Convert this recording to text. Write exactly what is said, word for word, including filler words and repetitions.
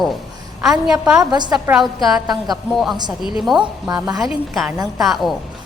Anya pa, basta proud ka, tanggap mo ang sarili mo, mamahalin ka ng tao.